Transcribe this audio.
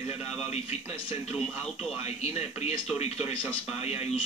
Vyhľadávali fitness centrum, auto aj iné priestory, ktoré sa spájajú.